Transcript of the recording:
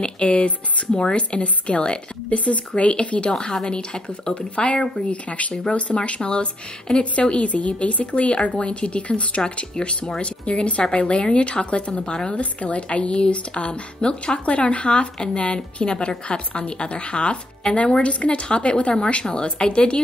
Is s'mores in a skillet. This is great if you don't have any type of open fire where you can actually roast the marshmallows, and it's so easy. You basically are going to deconstruct your s'mores. You're going to start by layering your chocolates on the bottom of the skillet. I used milk chocolate on half and then peanut butter cups on the other half. And then we're just going to top it with our marshmallows. I did use